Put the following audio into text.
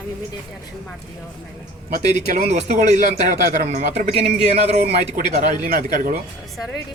Immediate action ಮಾಡ್ತೀವಿ ಅವ್ರ ಮೇಲೆ. ಮತ್ತೆ ಇಲ್ಲಿ ಕೆಲವೊಂದು ವಸ್ತುಗಳು ಇಲ್ಲ ಅಂತ ಹೇಳ್ತಾ ಇದ್ದಾರೆ ಮೇಡಮ್. ಅದ್ರ ಬಗ್ಗೆ ನಿಮಗೆ ಏನಾದರೂ ಅವ್ರು ಮಾಹಿತಿ ಕೊಟ್ಟಿದ್ದಾರಾ ಇಲ್ಲಿನ ಅಧಿಕಾರಿಗಳು? ಸರ್ವೆ.